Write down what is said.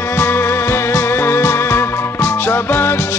שבת.